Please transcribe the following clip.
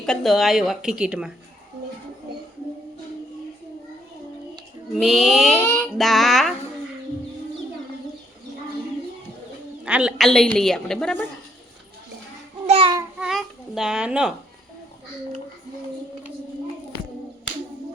એક જ દ આવ્યો આખી કીટમાં. મે દા. આ લઈ લઈએ આપણે, બરાબર? દાન.